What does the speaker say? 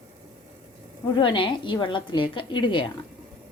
മുഴുവനെ ഈ വെള്ളത്തിലേക്ക് ഇടുകയാണ്.